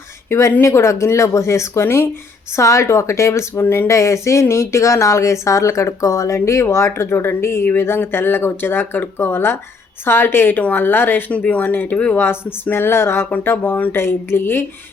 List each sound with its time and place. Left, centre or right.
0.3 s speech: left
11.3 s speech: centre
12.1 s speech: left